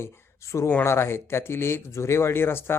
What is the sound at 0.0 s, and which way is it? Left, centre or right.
Speech, left.